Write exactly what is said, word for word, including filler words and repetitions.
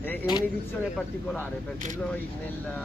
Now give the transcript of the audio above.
È un'edizione particolare perché noi nel